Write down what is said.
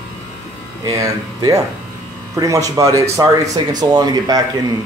And yeah, pretty much about it. Sorry it's taking so long to get back in